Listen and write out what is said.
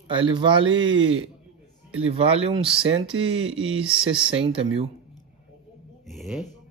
Aí ele vale uns 160 mil. É?